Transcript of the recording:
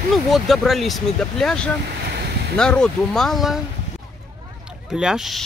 Ну вот, добрались мы до пляжа. Народу мало. Пляж.